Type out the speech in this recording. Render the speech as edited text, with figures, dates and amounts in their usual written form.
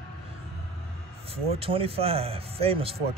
425, famous 425.